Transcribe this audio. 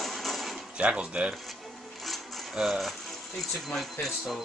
Jackal's dead. They took my pistol.